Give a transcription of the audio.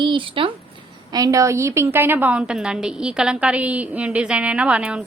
ఇష్టం. అండ్ ఈ పింక్ అయినా బాగుంటుందండి, ఈ కలంకారీ డిజైన్ అయినా బాగానే ఉంటుంది.